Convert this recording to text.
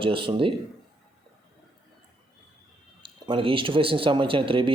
చేస్తుంది. మనకి east facing సంబంధించిన 3.